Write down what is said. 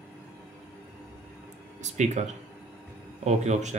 Speaker, okay option.